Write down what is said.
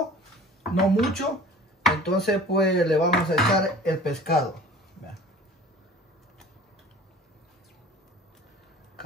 No mucho. Entonces pues le vamos a echar el pescado. Vean.